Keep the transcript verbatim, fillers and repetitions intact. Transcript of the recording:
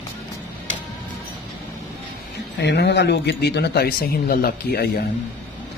Ayun mga kalugit, dito na tayo sa Hinlalaki. Ayan.